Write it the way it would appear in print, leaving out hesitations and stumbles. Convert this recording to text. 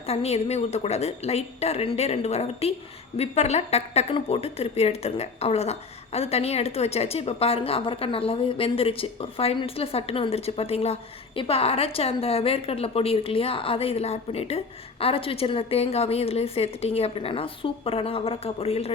தண்ணி எதுவுமே ஊற்றக்கூடாது. லைட்டாக ரெண்டே ரெண்டு வரட்டி விப்பரில் டக் டக்குன்னு போட்டு திருப்பி எடுத்துருங்க, அவ்வளோதான். அது தனியாக எடுத்து வச்சாச்சு. இப்போ பாருங்கள், அவரைக்காய் நல்லாவே வெந்துருச்சு. ஒரு 5 மினிட்ஸில் சட்டுன்னு வந்துருச்சு பார்த்தீங்களா. இப்போ அரைச்ச அந்த வேர்க்கடலை பொடி இருக்கு இல்லையா, அதை இதில் ஆட் பண்ணிவிட்டு அரைச்சி வச்சுருந்த தேங்காவையும் இதில் சேர்த்துட்டிங்க அப்படின்னா சூப்பரான அவரைக்காய் பொரியல்.